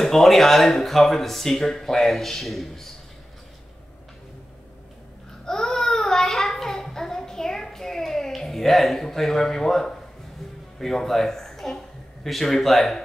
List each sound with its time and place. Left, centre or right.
0.0 s speech: centre
5.4 s child singing: centre
10.8 s speech: centre